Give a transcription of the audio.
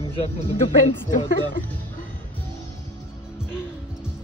Можахме да Дупенцето. Да.